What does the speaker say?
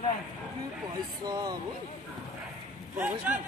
अरे भाई साहब, प्रोफेशनल।